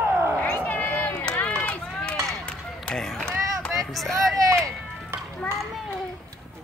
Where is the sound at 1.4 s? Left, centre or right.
Left.